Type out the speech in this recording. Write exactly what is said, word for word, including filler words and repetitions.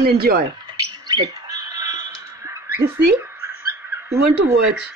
Enjoy. But you see, you want to watch.